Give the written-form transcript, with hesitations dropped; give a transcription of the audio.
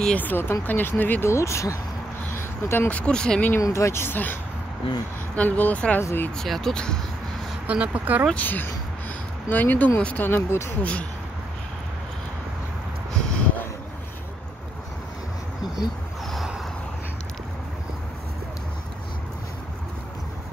Ездила. Там, конечно, виды лучше, но там экскурсия минимум 2 часа. Надо было сразу идти. А тут она покороче, но я не думаю, что она будет хуже. Угу.